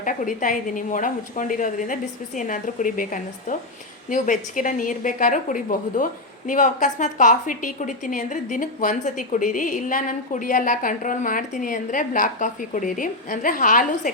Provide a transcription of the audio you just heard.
ಕುಡಿತಾ ಇದ್ದೀನಿ. ಮೋಡ ಮುಚ್ಕೊಂಡಿರೋದ್ರಿಂದ ಬಿಸಿ ಬಿಸಿ ಏನಾದರೂ ಕುಡಿಬೇಕನ್ನಿಸ್ತು. ನೀವು ಬೆಚ್ಚಗಿರೋ ನೀರು ಬೇಕಾದ್ರೂ ಕುಡಿಬಹುದು. ನೀವು ಅಕಸ್ಮಾತ್ ಕಾಫಿ, ಟೀ ಕುಡಿತೀನಿ ಅಂದರೆ ದಿನಕ್ಕೆ ಒಂದು ಸತಿ ಕುಡೀರಿ. ಇಲ್ಲ ನಾನು ಕುಡಿಯಲ್ಲ, ಕಂಟ್ರೋಲ್ ಮಾಡ್ತೀನಿ ಅಂದರೆ ಬ್ಲ್ಯಾಕ್ ಕಾಫಿ ಕುಡೀರಿ. ಅಂದರೆ ಹಾಲು.